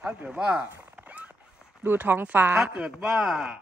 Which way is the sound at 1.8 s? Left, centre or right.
Right.